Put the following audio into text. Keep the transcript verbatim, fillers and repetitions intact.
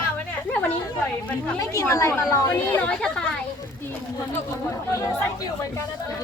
เนี่ยวันนี้ ไม่กินอะไรมาลอง วันนี้น้อยจะตาย จริง